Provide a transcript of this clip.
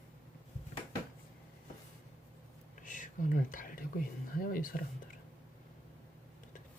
시간을 달리고 있나요, 이 사람들은?